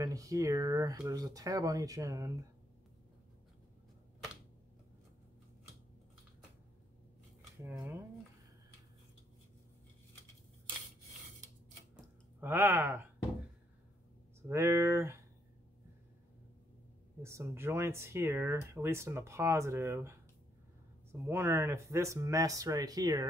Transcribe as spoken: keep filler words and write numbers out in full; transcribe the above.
In here, there's a tab on each end. Okay. Ah! So there is some joints here, at least in the positive. So I'm wondering if this mess right here